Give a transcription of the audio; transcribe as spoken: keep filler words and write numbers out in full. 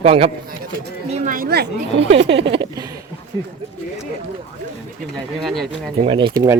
กล้องครับ มีไม้ด้วย ทีมใหญ่ทีมงานใหญ่ทีมงาน ทีมงานใหญ่ทีมงาน